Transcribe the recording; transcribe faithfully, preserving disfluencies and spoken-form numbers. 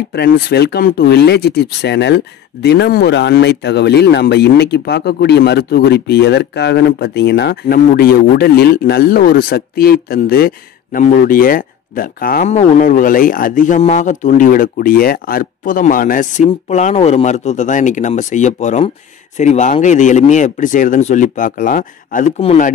Friends, welcome to Village Tips channel. தினம் ஒரு ஆண்மை தகவலில் நம்ம இன்னைக்கு பார்க்கக்கூடிய மருத்துவ குறிப்பு எதற்காகன்னு பார்த்தீங்கன்னா, நம்முடைய உடலில் நல்ல ஒரு சக்தியை தந்து நம்மளுடைய த காம உணர்வுகளை அதிகமாக தூண்டிவிடக்கூடிய அற்புதமான சிம்பிளான ஒரு மருத்துவத்தை தான் இன்றைக்கி நம்ம செய்ய போகிறோம். சரி வாங்க, இதை எளிமையாக எப்படி செய்கிறதுன்னு சொல்லி பார்க்கலாம். அதுக்கு முன்னாடி